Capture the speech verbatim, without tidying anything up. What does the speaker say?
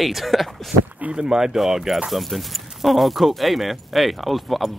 Eight. Even my dog got something. Oh, cool. Hey, man. Hey, I was, I was.